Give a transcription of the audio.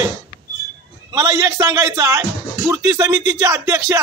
मला एक सांगायचं आहे, कृती समितीचे अध्यक्ष.